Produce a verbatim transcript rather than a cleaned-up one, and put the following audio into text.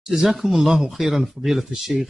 جزاكم الله خيرا فضيلة الشيخ.